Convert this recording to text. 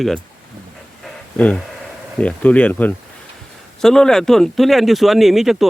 กัน เออ เนี่ย ทุเรียนเพิ่น สรุปแล้วทุเรียนอยู่สวนนี่มีจักต